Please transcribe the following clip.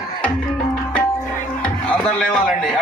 అందరు లేవాలండి.